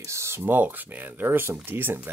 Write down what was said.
Smokes, man. There are some decent